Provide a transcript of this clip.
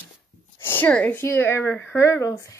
Sure, if you ever heard of